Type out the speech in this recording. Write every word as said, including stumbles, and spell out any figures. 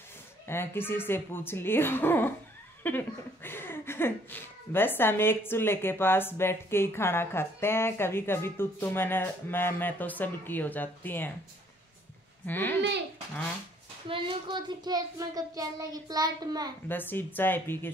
किसी से पूछ लियो। बस हम एक चूल्हे के पास बैठ के ही खाना खाते हैं। कभी कभी तू तू मैंने मैं मैं तो सबकी हो जाती है। हम्म हाँ। मैंने को थी खेत में कब चल लगी प्लाट में। बस ही चाय पी के।